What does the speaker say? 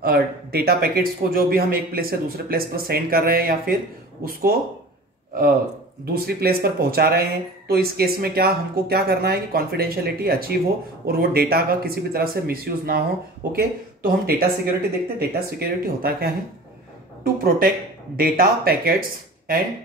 Data packets को जो भी हम एक प्लेस से दूसरे प्लेस पर सेंड कर रहे हैं या फिर उसको दूसरी प्लेस पर पहुंचा रहे हैं, तो इस केस में क्या हमको क्या करना है कि कॉन्फिडेंशियलिटी अचीव हो और वो डेटा का किसी भी तरह से मिसयूज ना हो। ओके, तो हम डेटा सिक्योरिटी देखते हैं। डेटा सिक्योरिटी होता क्या है? To protect data packets and